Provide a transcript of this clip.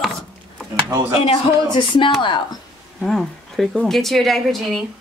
And it holds the smell out. Oh, pretty cool. Get you a diaper genie.